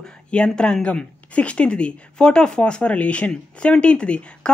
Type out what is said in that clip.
యంత్రాంగం. 16th ఫోటోఫాస్ఫోరైలేషన్. 17th.